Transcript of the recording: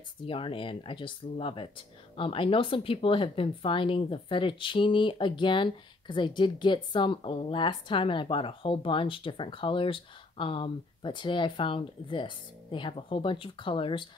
The yarn in. I just love it. I know some people have been finding the fettuccine again, because I did get some last time and I bought a whole bunch, different colors. But today I found this. They have a whole bunch of colors.